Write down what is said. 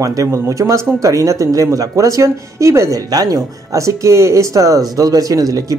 Aguantemos mucho más con Karina, tendremos la curación y B del daño. Así que estas dos versiones del equipo.